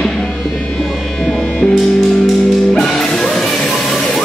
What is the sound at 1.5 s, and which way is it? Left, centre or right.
Music, left.